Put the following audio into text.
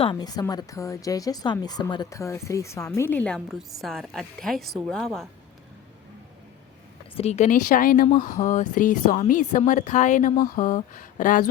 स्वामी समर्थ, जय जय स्वामी समर्थ. श्री स्वामी लीलामृतसार अध्याय 16वा. श्री गणेशाय नमः. श्री स्वामी समर्थाय नमः. राजू.